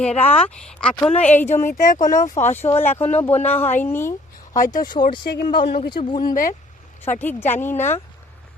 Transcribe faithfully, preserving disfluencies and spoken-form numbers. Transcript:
ঘেরা। এখনো এই জমিতে কোনো ফসল এখনো বোনা হয়নি, হয়তো সর্ষে কিংবা অন্য কিছু বুনবে, সঠিক জানি না।